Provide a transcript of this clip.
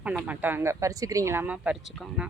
பண்ண மாட்டாங்க. பறிச்சுக்கிறீங்களாம்மா? பறிச்சுக்கோங்க.